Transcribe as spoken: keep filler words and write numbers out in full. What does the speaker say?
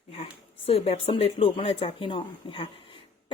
นี่ค่ะซื้อแบบสำเร็จรูปมาเลยจ้ะพี่น้องนี่ค่ะ